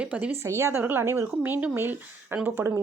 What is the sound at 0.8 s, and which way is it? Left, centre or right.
Speech, right.